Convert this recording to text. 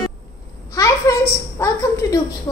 Hi friends, welcome to Dupes.